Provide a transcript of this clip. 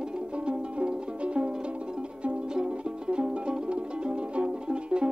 (no speech)